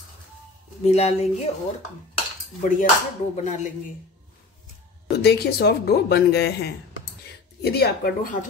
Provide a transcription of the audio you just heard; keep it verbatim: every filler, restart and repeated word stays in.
मिला लेंगे और बढ़िया सा डो बना लेंगे। तो देखिए सॉफ्ट डो बन गए हैं। यदि आपका डो हाथों